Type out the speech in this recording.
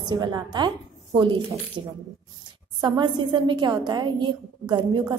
Festival आता है Holi festival. Summer season में क्या होता है, ये गर्मियों का।